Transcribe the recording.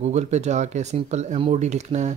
Google पे जाके simple MOD लिखना है।